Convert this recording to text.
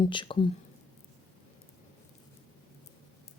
Чиком.